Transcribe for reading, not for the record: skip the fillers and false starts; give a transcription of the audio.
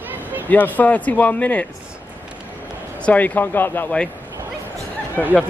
You have 31 minutes. Sorry, you can't go up that way. But you have to.